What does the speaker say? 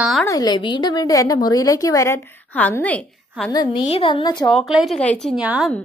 നാണമില്ലേ വീണ്ടും വീണ്ടും എന്റെ മുറിയിലേക്ക് വരാൻ? അന്ന് നീ തന്ന ചോക്ലേറ്റ് കഴിച്ച് ഞാൻ